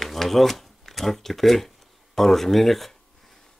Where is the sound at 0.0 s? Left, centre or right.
Centre.